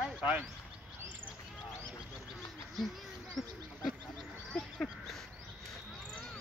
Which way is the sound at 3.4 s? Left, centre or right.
Centre.